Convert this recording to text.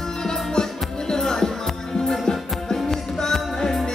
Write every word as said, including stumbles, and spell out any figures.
รับไว้ได้ไหม ฉันมีสตางค์แห่ง